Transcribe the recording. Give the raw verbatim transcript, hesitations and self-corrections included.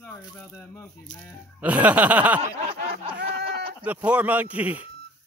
Sorry about that monkey, man. The poor monkey.